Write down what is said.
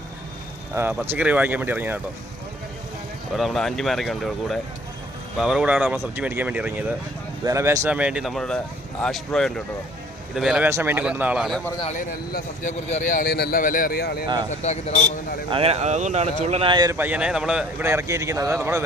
പച്ചക്കറി വാങ്ങിക്കാൻ വേണ്ടി ഇറങ്ങിയ കേട്ടോ. അവിടെ നമ്മുടെ ആൻറ്റിമാരൊക്കെ ഉണ്ട് കൂടെ. അപ്പോൾ അവരുടെ കൂടെയാണ് നമ്മൾ സബ്ജി മേടിക്കാൻ വേണ്ടി ഇറങ്ങിയത്. വില പേശാൻ വേണ്ടി നമ്മളുടെ ആഷ് ബ്രോ ഉണ്ട് കേട്ടോ. ഇത് വില പേശാൻ വേണ്ടി കൊണ്ടുവന്ന ആളാണ്. പറഞ്ഞ അളിയൻ എല്ലാ സബ്ജിയെ കുറിച്ച് അറിയാം, അളിയൻ എല്ലാ വില അറിയാം, അളിയൻ സെറ്റാക്കി തരാൻ പറഞ്ഞിട്ട് അളിയൻ. അങ്ങനെ അതുകൊണ്ടാണ് ചുള്ളനായ ഒരു പയ്യനെ നമ്മൾ ഇവിടെ ഇറക്കിയിരിക്കുന്നത്. നമ്മുടെ.